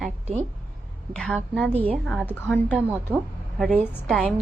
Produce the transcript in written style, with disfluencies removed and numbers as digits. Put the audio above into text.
একটি ঢাকনা দিয়ে আধ ঘন্টা মতো রেস্ট টাইম।